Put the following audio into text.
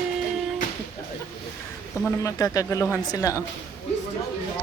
Tama naman, nagkakaguluhan sila. Oh.